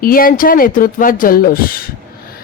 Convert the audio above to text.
यांच्या नेतृत्वात जल्लोष.